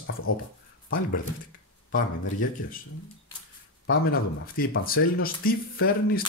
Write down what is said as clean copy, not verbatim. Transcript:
Όπα, πάλι μπερδεύτηκα. Πάμε, ενεργειακές. Πάμε να δούμε. Αυτή η Πανσέλινος τι φέρνει.